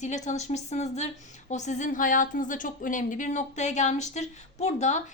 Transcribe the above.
Tanışmışsınızdır. O sizin hayatınızda çok önemli bir noktaya gelmiştir. Burada.